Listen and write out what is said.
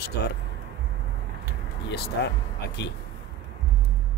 Buscar y está aquí.